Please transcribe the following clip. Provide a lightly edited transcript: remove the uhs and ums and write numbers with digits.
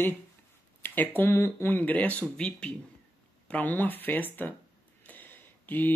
É como um ingresso VIP para uma festa de.